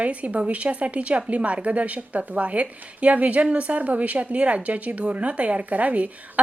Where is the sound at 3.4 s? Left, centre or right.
Right.